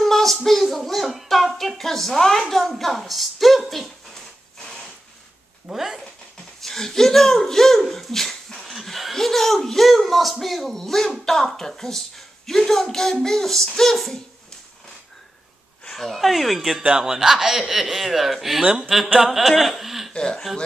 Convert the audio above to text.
Must be the limp doctor, 'cause I done got a stiffy. What? You know you must be the limp doctor, 'cause you done gave me a stiffy. I didn't even get that one. I didn't either. Limp doctor? Yeah.